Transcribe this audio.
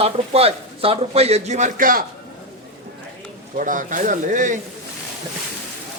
60 रुपये, 60 रुपये, एच मार्का. थोडा काय झालंय?